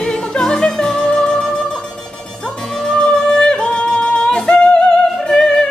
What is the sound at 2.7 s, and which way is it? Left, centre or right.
Yodeling, centre.